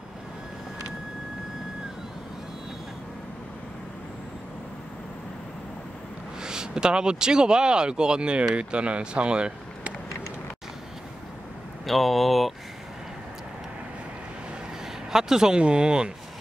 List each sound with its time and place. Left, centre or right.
6.4 s speech: centre
11.8 s speech: centre
15.1 s speech: centre